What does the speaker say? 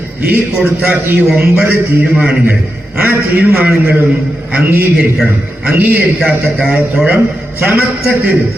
ഈ കൊടുത്ത ഈ 9 തീരുമാനങ്ങൾ, ആ തീരുമാനങ്ങളും അംഗീകരിക്കണം. അംഗീകരിക്കാത്ത കാലത്തോളം സമസ്തക്ക്.